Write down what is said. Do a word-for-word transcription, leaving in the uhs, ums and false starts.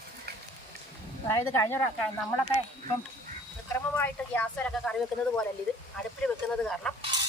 അതായത് കഴിഞ്ഞ പ്രാ- നമ്മളൊക്കെ ഇപ്പം കൃത്രിമമായിട്ട് ഗ്യാസിലൊക്കെ കറി വെക്കുന്നത് പോലല്ല ഇത്, അടുപ്പിൽ വെക്കുന്നത് കാരണം.